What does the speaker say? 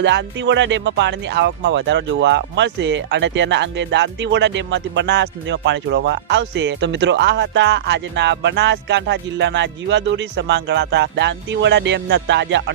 દાંતીવાડા ડેમમાં પાણીની આવકમાં વધારો જોવા મળશે અને તેના અંગે દાંતીવાડા ડેમમાંથી બનાસ નદીમાં પાણી છોડવામાં આવશે. તો મિત્રો, આ હતા આજના બનાસકાંઠા જિલ્લાના જીવાદોરી સમાન ગણાતા દાંતીવાડા ડેમના તાજા.